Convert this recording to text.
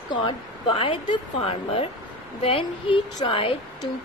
Caught by the farmer when he tried to